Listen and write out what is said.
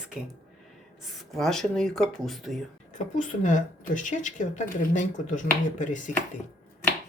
З квашеною капустою. Капусту на дощечки отак дрібненько должно я пересікти.